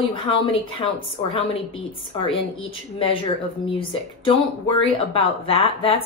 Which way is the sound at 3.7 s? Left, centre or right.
Centre.